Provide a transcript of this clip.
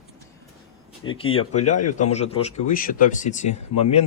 Які я пиляю, там уже трошки вище, та всі ці моменти.